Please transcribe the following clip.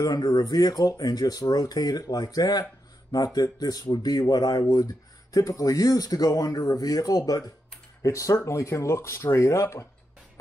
Under a vehicle and just rotate it like that. Not that this would be what I would typically use to go under a vehicle, but it certainly can look straight up.